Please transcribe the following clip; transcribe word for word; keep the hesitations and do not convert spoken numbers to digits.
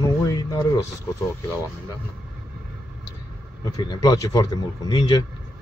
Nu îi, n-are rost să scoți ochii la oameni, da? Nu. În fine, îmi place foarte mult cum ninge.